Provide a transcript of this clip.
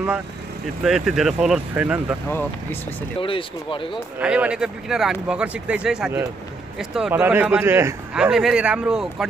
यति धेरै फलोवर्स छैन नि त। हो, स्पेसली एउटै स्कुल पढेको। हामी भनेको बिगिनर, हामी भर्खर सिक्दैछ है साथी। यस्तो हामीले फेरि राम्रो।